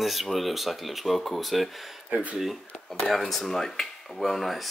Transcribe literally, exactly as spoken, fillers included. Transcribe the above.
This is what it looks like. It looks well cool. So hopefully I'll be having some like well nice.